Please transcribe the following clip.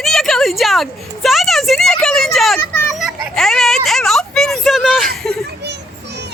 Seni yakalayacak. Zaten seni yakalayacak. Evet, aferin sana.